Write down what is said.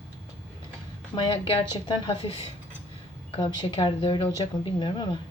Maya gerçekten hafif. Bakalım şekerde de öyle olacak mı bilmiyorum ama.